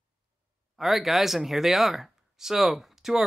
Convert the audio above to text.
Alright guys, and here they are. So, to our